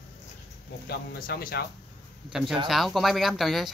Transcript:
166. 166, có máy biến áp 166.